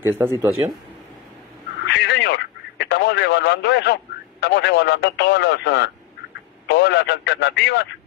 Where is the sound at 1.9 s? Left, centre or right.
Left.